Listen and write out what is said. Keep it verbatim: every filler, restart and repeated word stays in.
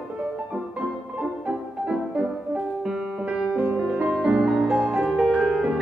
(no speech)